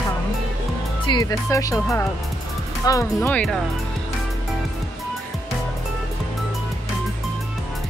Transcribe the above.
Come to the social hub of Noida.